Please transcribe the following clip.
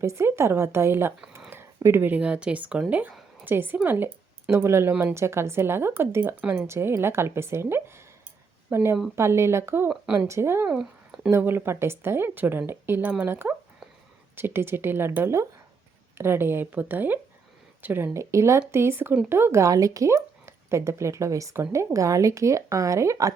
తర్వాత ఇలా విడివిడిగా చేసుకోండి. చేసి మళ్ళీ నువ్వులలో మంచిగా కలిసేలాగా కొద్దిగా మంచిగా ఇలా కలిపేసేయండి. మనం పల్లీలకు మంచిగా నువ్వులు పట్టేస్తాయి. చూడండి, ఇలా మనకు చిట్టి చిట్టి లడ్డూలు రెడీ అయిపోతాయి. చూడండి, ఇలా తీసుకుంటూ గాలికి పెద్ద ప్లేట్లో వేసుకోండి. గాలికి ఆరి.